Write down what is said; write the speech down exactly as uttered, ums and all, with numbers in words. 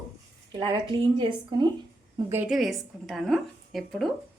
ఇలాగ క్లీన్ చేసుకుని ముగ్గు అయితే వేసుకుంటాను ఎప్పుడు.